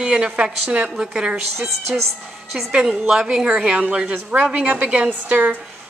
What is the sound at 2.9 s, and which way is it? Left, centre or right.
A woman's voice, centre.